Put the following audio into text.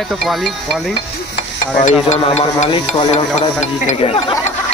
এইটো পোৱালি, পোৱালি। আৰু এইজন আমাৰ মালিক, ছোৱালীৰ লগত সদায় বিজি থাকে।